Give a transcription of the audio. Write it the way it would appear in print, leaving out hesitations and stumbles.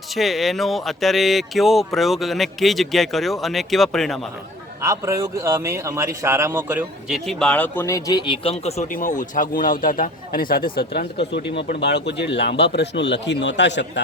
છે એનો અત્યારે કેવો પ્રયોગ અને કઈ જગ્યાએ કર્યો અને કેવા પરિણામ આવ્યા? આ પ્રયોગ અમે અમારી શાળામાં કર્યો, જેથી બાળકોને જે એકમ કસોટીમાં ઓછા ગુણ આવતા હતા અને સાથે સત્રાંત કસોટીમાં પણ બાળકો જે લાંબા પ્રશ્નો લખી નહોતા શકતા.